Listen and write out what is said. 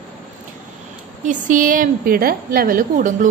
ഈ CAMPയുടെ ലെവൽ കൂടും.